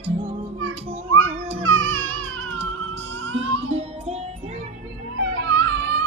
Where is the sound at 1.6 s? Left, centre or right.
Right.